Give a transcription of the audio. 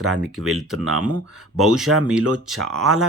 క్షేత్రానికి వెళ్తున్నాము. బహుశా మీలో చాలా